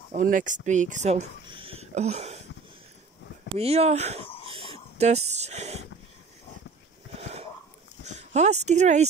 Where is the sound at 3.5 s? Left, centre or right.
Right.